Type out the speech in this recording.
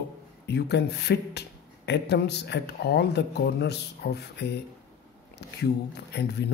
You can fit atoms at all the corners of a cube, and we